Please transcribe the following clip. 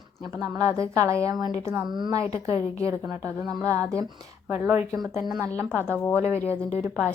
അപ്പോൾ നമ്മളത് കളയാൻ വേണ്ടിയിട്ട് നന്നായിട്ട് കഴുകിയെടുക്കണം കേട്ടോ. അത് നമ്മൾ ആദ്യം വെള്ളം ഒഴിക്കുമ്പോൾ തന്നെ നല്ല പത പോലെ വരും അതിന്റെ ഒരു പശ.